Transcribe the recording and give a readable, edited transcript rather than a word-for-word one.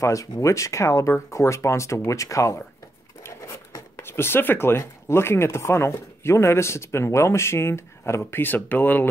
Which caliber corresponds to which collar. Specifically, looking at the funnel, you'll notice it's been well machined out of a piece of billet aluminum.